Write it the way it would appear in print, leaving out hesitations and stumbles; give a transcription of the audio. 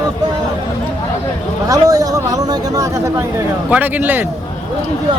ভালোই, আবার ভালো না কেন, আকাশে পানি। কয়টা কিনলেন?